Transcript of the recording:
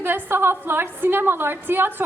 Sahaflar, sinemalar, tiyatro.